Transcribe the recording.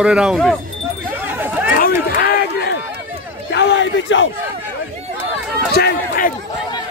მეორე რაუნდი. წავიდ ეგრე! დავაი ბიჭო! შენ ეგ!